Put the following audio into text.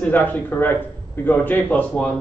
Is actually correct. We go j plus 1.